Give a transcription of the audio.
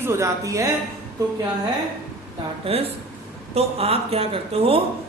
हो जाती है तो क्या है, that is, तो आप क्या करते हो?